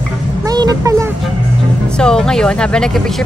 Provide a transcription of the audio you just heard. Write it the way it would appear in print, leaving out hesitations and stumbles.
Mainit pala. So, ngayon, habang nagpicture